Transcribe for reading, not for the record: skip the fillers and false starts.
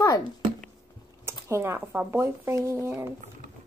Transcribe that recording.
Fun. Hang out with our boyfriends.